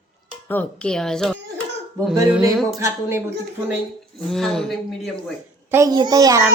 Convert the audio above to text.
Okay, હવે જો. બહુ ગળ્યું નહીં, બહુ ખાટું નહીં, બહુ તીખું નહીં, બહુ ખારું નહીં, મીડિયમ હોય. થઈ ગયું તૈયાર.